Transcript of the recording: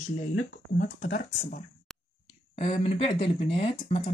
جلايلك وما تقدر تصبر. من بعد البنات ما.